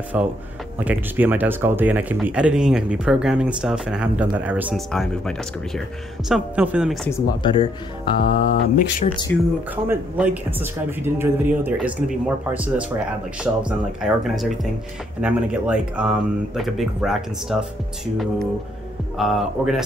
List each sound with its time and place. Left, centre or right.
0.1 s speech: centre
7.1 s speech: centre
9.3 s speech: centre
9.8 s speech: centre